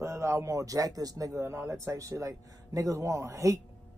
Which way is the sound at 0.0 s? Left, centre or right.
Right.